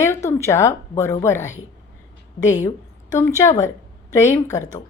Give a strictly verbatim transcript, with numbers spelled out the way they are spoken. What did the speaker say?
देव तुमच्या बरोबर आहे. देव तुमच्यावर प्रेम करतो.